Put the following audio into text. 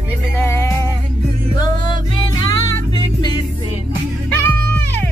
Living that loving I've been missing. Hey!